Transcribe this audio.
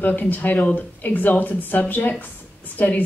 Book entitled Exalted Subjects, Studies